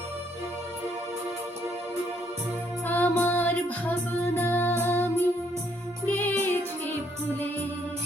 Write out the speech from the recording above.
আমার ভাবনা আমি গেছি ভুলে।